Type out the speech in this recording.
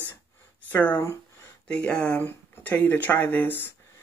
Serum. They tell you to try this.